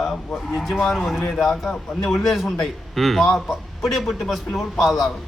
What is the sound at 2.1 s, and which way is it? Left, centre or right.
A man's voice, centre.